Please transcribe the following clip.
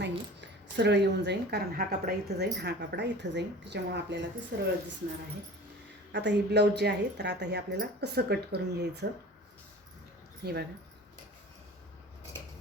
नाही, सरळ येऊन जाईल, कारण हा कपडा इथं जाईल, हा कपडा इथं जाईल, त्याच्यामुळं आपल्याला ते सरळ दिसणार आहे. आता ही ब्लाऊज जे आहे तर आता हे आपल्याला कसं कट करून घ्यायचं, हे बघा.